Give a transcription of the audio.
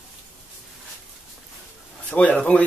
La cebolla la pongo.